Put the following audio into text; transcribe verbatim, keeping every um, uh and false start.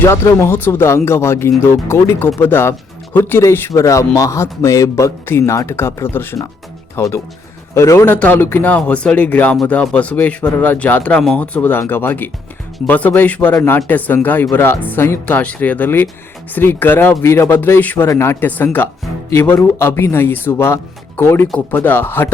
ಜಾತ್ರಾ ಮಹೋತ್ಸವದ ಅಂಗವಾಗಿ ಇಂದು ಕೋಡಿಕೊಪ್ಪದ ಹುಚ್ಚಿರೇಶ್ವರ ಮಹಾತ್ಮೆ ಭಕ್ತಿ ನಾಟಕ ಪ್ರದರ್ಶನ. ಹೌದು, ರೋಣ ತಾಲೂಕಿನ ಹೊಸಳ್ಳಿ ಗ್ರಾಮದ ಬಸವೇಶ್ವರರ ಜಾತ್ರಾ ಮಹೋತ್ಸವದ ಅಂಗವಾಗಿ ಬಸವೇಶ್ವರ ನಾಟ್ಯ ಸಂಘ ಇವರ ಸಂಯುಕ್ತಾಶ್ರಯದಲ್ಲಿ ಶ್ರೀ ಕರ ವೀರಭದ್ರೇಶ್ವರ ನಾಟ್ಯ ಸಂಘ ಇವರು ಅಭಿನಯಿಸುವ ಕೋಡಿಕೊಪ್ಪದ ಹಠ.